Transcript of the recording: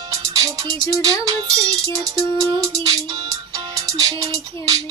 होके जुदा मुझसे क्या तू भी देखे।